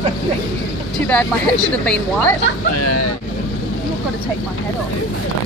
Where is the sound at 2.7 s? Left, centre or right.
Left.